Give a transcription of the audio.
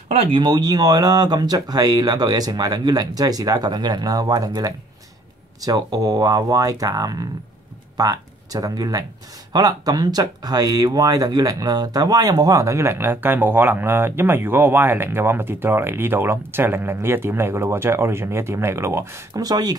好啦，如無意外啦，咁即係兩嚿嘢乘埋等於零，即係是但一嚿等於零啦，y 等於零，就 or 啊 y 減8就等於零。好啦，咁即係 y 等於零啦。但係 y 有冇可能等於零咧？梗係冇可能啦，因為如果個 y 係零嘅話，咪跌到落嚟呢度咯，即係零零呢一點嚟噶咯喎，即係 origin 呢一點嚟噶咯喎。咁所以。